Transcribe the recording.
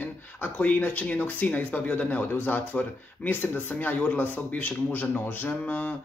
A koji je inače njenog sina izbavio da ne ode u zatvor. Mislim da sam ja jurila svog bivšeg muža nožem.